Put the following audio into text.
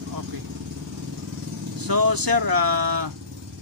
Okay. So sir,